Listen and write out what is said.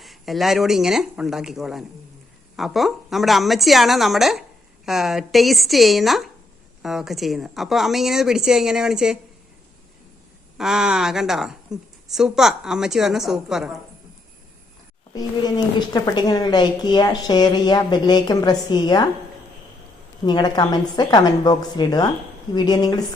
എല്ലാവരോടും ഇങ്ങനെ ഉണ്ടാക്കിക്കോളാൻ. അപ്പോൾ നമ്മുടെ അമ്മച്ചിയാണ് നമ്മുടെ ടേസ്റ്റ് ചെയ്യുന്ന ഒക്കെ ചെയ്യുന്നത്. അപ്പോൾ അമ്മ ഇങ്ങനെ പിടിച്ചേ, ഇങ്ങനെ കാണിച്ചേ. ആ കണ്ടോ, സൂപ്പർ. അമ്മച്ചി പറഞ്ഞു സൂപ്പർ. അപ്പോൾ ഈ വീഡിയോ നിങ്ങൾക്ക് ഇഷ്ടപ്പെട്ടെങ്കിൽ ലൈക്ക് ചെയ്യുക, ഷെയർ ചെയ്യുക, bell icon press ചെയ്യുക, നിങ്ങളുടെ കമൻസ് കമൻറ്റ് ബോക്സിലിടുക. ഈ വീഡിയോ നിങ്ങൾ